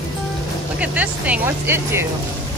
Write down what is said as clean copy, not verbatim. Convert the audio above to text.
Look at this thing. What's it do?